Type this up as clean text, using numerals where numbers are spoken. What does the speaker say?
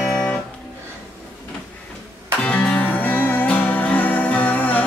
(no speech)